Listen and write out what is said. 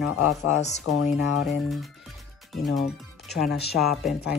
Of us going out and, you know, trying to shop and find